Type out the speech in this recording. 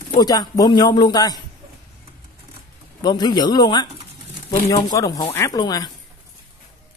Ôi cha, bơm nhôm luôn tay. Bơm thứ dữ luôn á. Bơm nhôm có đồng hồ áp luôn à.